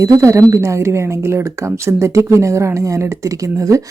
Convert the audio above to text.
ഏത് തരം വിനാഗിരി വേണമെങ്കിലും എടുക്കാം. സിന്തറ്റിക് വിനെഗറാണ് ഞാൻ എടുത്തിരിക്കുന്നത്.